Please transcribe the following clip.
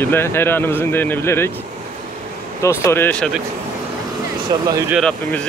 Her anımızın değerini bilerek dosdoğru yaşadık. İnşallah Yüce Rabbimizi